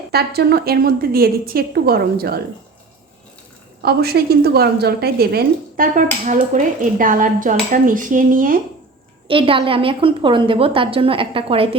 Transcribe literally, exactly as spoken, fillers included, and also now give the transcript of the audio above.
তার জন্য এর মধ্যে দিয়ে দিচ্ছি একটু গরম জল। অবশ্যই কিন্তু গরম জলটাই দেবেন। তারপর ভালো করে এই ডাল আর জলটা মিশিয়ে নিয়ে এই ডালে আমি এখন ফোড়ন দেব। তার জন্য একটা কড়াইতে